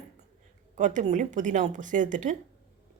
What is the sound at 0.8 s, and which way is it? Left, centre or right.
Speech, right.